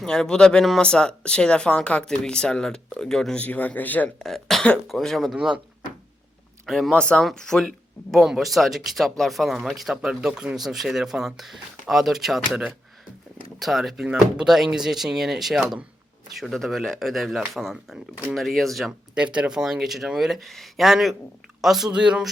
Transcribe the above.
Yani bu da benim masa, şeyler falan kalktı, bilgisayarlar gördüğünüz gibi arkadaşlar. Konuşamadım lan. Masam full bomboş, sadece kitaplar falan var. Kitaplar 9. sınıf şeyleri falan. A4 kağıtları. Tarih bilmem. Bu da İngilizce için yeni şey aldım. Şurada da böyle ödevler falan. Hani bunları yazacağım. Deftere falan geçireceğim öyle. Yani asıl duyurum.